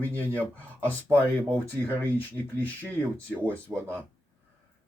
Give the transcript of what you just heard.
Обвиненням оспарюємо в цій героїчній Кліщіївці, ось вона.